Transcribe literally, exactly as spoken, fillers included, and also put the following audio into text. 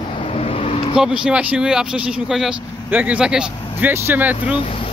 Chłop już nie ma siły, a przeszliśmy chociaż jak, za jakieś dwieście metrów.